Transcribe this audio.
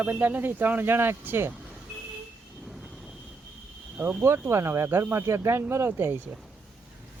બંદા નથી, ત્રણ જણા જ છે. હવે ગોતવાના હોય, ઘરમાં ક્યાંક ગાયન મરાવતા છે.